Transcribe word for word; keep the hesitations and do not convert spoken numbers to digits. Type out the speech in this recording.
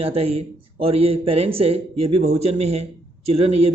आता है ये। और ये पेरेंट्स है, ये भी बहुवचन में है। चिल्ड्रन ये।